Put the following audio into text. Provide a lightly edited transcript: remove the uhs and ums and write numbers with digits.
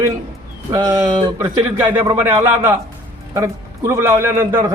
नवीन प्रचलित कायद्याप्रमाणे आला आता, तर कुलूप लावल्यानंतर.